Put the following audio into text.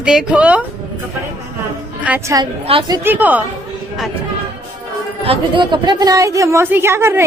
देखो, अच्छा आकृति को, अच्छा आकृति को कपड़े पहना रही थी। मौसी क्या कर रही?